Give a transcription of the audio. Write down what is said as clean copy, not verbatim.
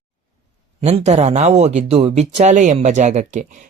ನಂತರ ನಾವು ಹೋಗಿದ್ದು ಬಿಚ್ಚಾಲೆ ಎಂಬ ಜಾಗಕ್ಕೆ.